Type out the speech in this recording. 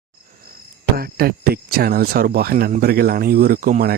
Tractor tech channel சார்பாக நண்பர்கள் அனைவருக்கும் வணக்கம்.